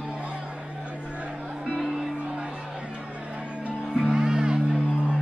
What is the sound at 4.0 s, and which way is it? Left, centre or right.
Music, centre.